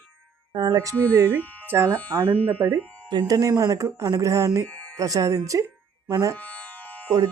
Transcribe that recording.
ఆ లక్ష్మీదేవి చాలా ఆనందపడి వెంటనే మనకు అనుగ్రహాన్ని ప్రసాదించి మన కోరిక.